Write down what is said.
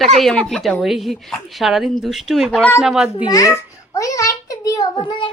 টাকেই আমি পিটাবো, এই সারাদিন দুষ্টুমি পড়াশোনা বাদ দিয়ে। ওই লাইটটা দিও।